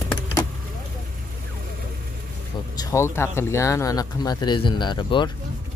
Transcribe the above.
Xo'p, chihol taqilgan, mana qimmat rezinlari bor.